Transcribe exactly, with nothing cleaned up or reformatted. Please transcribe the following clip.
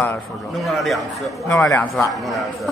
术中？弄了两次。弄了两次了。弄两次。